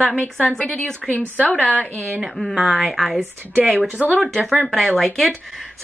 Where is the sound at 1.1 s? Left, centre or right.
Left.